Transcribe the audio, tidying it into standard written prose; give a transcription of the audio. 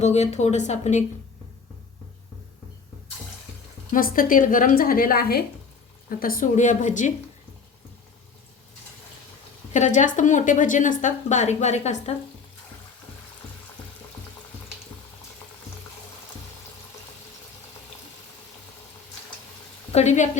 बघूया थोडंसं आपण एक मस्त तेल गरम झालेलं आहे. आता सोडूया भजी. त्याला जास्त मोठे भजे नसतात, बारीक बारीक असतात. कढी बी आपली.